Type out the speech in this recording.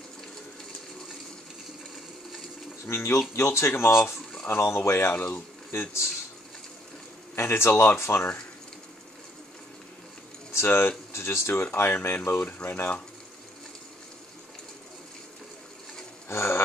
I mean, you'll take them off and on the way out. It's a lot funner to just do it Iron Man mode right now.